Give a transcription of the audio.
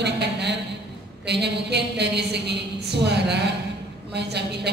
Kenal, kayaknya mungkin dari segi suara macam kita.